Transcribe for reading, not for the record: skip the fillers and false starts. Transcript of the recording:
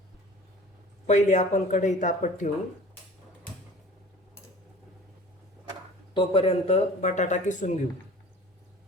पहिले आपण कढई तापत ठेवू, तोपर्यंत बटाटा किसून घेऊ.